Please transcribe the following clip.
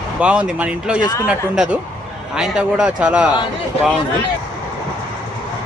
బాగుంది, మన ఇంట్లో చేసుకున్నట్టు ఉండదు. ఆయనతో కూడా చాలా బాగుంది.